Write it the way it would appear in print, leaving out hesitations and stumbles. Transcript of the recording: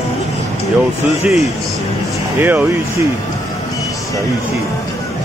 有瓷器，也有玉器，小玉器。